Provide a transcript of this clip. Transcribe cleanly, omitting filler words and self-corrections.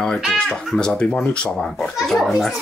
Aikuista. Me saatiin vain yksi avainkortti tänne näin.